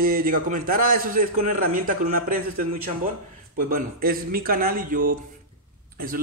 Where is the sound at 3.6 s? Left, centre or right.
Right.